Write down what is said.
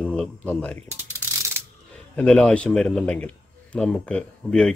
നന്നായിരിക്കും. എന്തെങ്കിലും ആവശ്യം വരുന്നുണ്ടെങ്കിൽ നമുക്ക് ഉപയോഗിക്കാം.